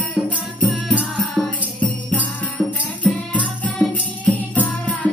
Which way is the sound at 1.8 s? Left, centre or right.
Centre.